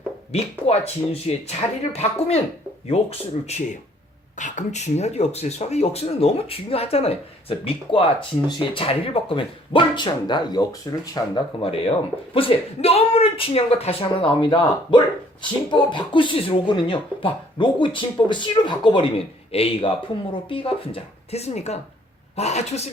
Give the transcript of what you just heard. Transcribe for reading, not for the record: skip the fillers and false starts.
밑과 진수의 자리를 바꾸면 역수를 취해요. 가끔 중요하죠. 역수의 수학의 역수는 너무 중요하잖아요. 그래서 밑과 진수의 자리를 바꾸면 뭘 취한다? 역수를 취한다. 그 말이에요. 보세요. 너무나 중요한 거 다시 하나 나옵니다. 뭘? 진법을 바꿀 수 있어요. 로그는요. 봐. 로그 진법을 C로 바꿔버리면 A가 분모로 B가 분자로. 됐습니까? 아, 좋습니다.